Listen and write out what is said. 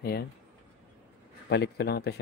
Ayan. Palit ko lang ito siya.